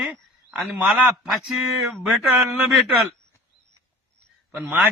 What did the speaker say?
आणि मला फाशी भेटल न भेटल, पण माझ्या.